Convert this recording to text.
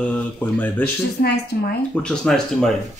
Кой май беше? 16 май. От 16 май.